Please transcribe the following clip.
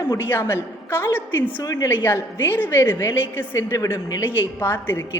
முடியாமல் காலத்தின் சூழ்நிலையால் வேறு வேறு வேலைக்கு சென்றுவிடும் நிலையை பார்த்திருக்கிறேன்.